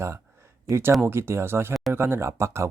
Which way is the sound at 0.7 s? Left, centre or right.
Right.